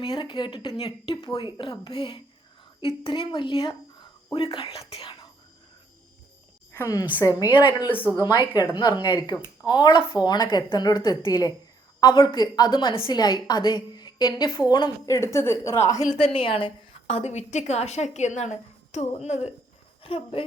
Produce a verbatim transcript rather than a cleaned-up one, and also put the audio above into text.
മീറ കേട്ടിട്ട് ഞെട്ടിപ്പോയി. റബ്ബേ, ഇത്രയും വലിയ ഒരു കള്ളത്തിയാണോ? സമീർ അതിനുള്ളിൽ സുഖമായി കിടന്നുറങ്ങായിരിക്കും. ഓളെ ഫോണൊക്കെ എത്തേണ്ടടുത്ത് എത്തിയില്ലേ? അവൾക്ക് അത് മനസ്സിലായി. അതെ, എന്റെ ഫോണും എടുത്തത് റാഹിൽ തന്നെയാണ്. അത് വിറ്റ് കാശാക്കിയെന്നാണ് തോന്നുന്നത്. റബ്ബേ.